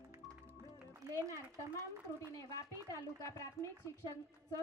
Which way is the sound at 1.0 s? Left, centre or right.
Right.